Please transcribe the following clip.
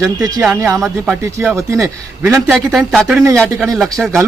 जनतेची आणि आम आदमी पार्टीच्या वतीने विनंती आहे की त्यांनी तातडीने या ठिकाणी लक्ष घालून.